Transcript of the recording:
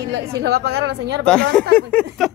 Si lo va a pagar a la señora, ¿por qué lo va a anotar, pues?